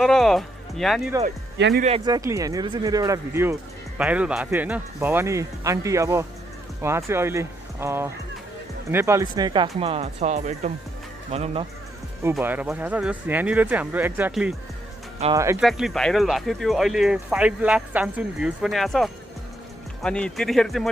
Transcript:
तर यहाँनिर एक्ज्याक्टली यहाँनिर चाहिँ मेरो एउटा भिडियो भाइरल भएको थियो होइन, भवानी आन्टी। अब उहाँ चाहिँ अहिले नेपाली स्नेह काखमा छ, अब एकदम भनौँ न ऊ भएर बसेको छ। जस यहाँनिर चाहिँ हाम्रो एक्ज्याक्टली भाइरल भएको थियो त्यो, अहिले 5 लाख चान्चुन भ्युज पनि आएको छ। अनि त्यतिखेर चाहिँ।